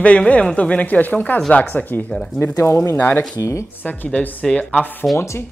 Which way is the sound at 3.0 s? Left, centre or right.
Left.